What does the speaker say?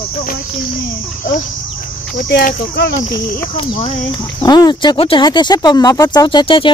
Có quá chứ nè. Ơ, tôi có lòng thì ít không hỏi. Ừ, cho cô chỉ hai cái xếp bao mà bao cháu cho.